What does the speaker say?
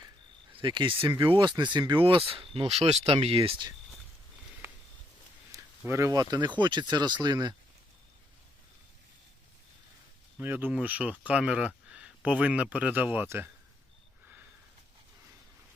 Якийсь симбіоз, не симбіоз, ну щось там є. Виривати не хочеться рослини. Ну, я думаю, що камера повинна передавати.